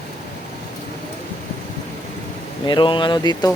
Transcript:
Merong ano dito.